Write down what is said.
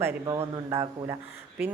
പരിഭവമൊന്നും ഉണ്ടാക്കൂല. പിന്നെ.